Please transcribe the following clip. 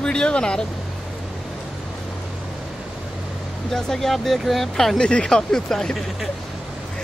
Video बना रहे थे। जैसा कि आप देख रहे हैं पांडे जी काफ़ी उत्साहित।